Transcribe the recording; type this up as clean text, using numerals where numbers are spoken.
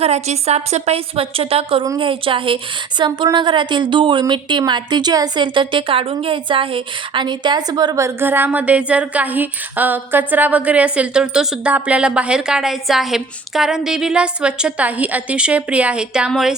घराची साफसफाई स्वच्छता करून घ्यायची आहे. संपूर्ण घरातील धूळ, मिट्टी, माती जी असेल तर ते काढून घ्यायचं आहे आणि त्याचबरोबर घरामध्ये जर काही कचरा वगैरे असेल तर तो सुद्धा आपल्याला बाहेर काढायचा आहे, कारण देवीला स्वच्छता ही अतिशय प्रिय आहे. त्यामुळे.